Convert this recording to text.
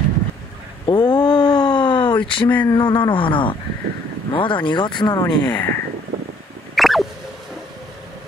おー、一面の菜の花。まだ2月なのに。